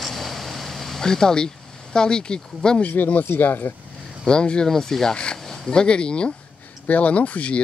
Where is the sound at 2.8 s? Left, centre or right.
Left.